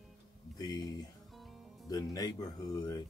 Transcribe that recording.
The neighborhood.